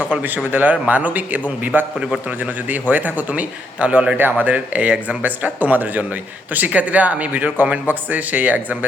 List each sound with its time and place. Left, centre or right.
0.5 s a man's voice: right
4.2 s a man's voice: right